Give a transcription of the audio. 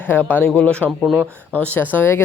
পানিগুলো সম্পূর্ণ শেষা হয়ে গেছে।